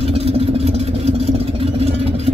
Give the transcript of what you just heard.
(no speech)